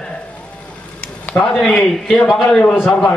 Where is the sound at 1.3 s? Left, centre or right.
Centre.